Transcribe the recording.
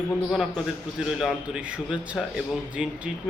বন্ধুগণ, আপনাদের প্রতি রইল আন্তরিক শুভেচ্ছা এবং জিন ট্রিটমেন্ট।